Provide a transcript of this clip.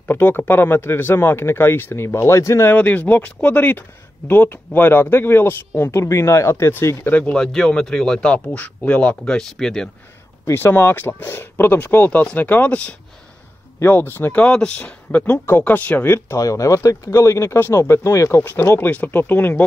Par to, ka parametri ir zemāki nekā īstenībā. Lai dzinējvadības bloks ko darītu? Dotu vairāk degvielas un turbīnai attiecīgi regulēt ģeometriju, lai tā pūš lielāku gaisa spiedienu. Visa māksla. Protams, kvalitātes nekādas, jaudas nekādas, bet nu kaut kas jau ir. Tā jau nevar teikt, ka galīgi nekas nav, bet nu, ja kaut kas te noplīst ar to tuning.